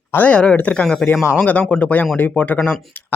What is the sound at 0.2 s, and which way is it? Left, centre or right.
Speech, left.